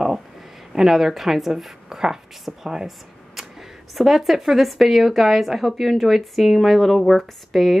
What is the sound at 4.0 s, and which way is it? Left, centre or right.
Speech, centre.